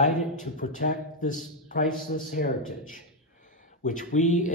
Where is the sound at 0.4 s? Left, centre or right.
Left.